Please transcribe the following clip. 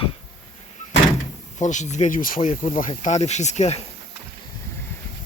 Forszyc zwiedził swoje kurwa hektary wszystkie.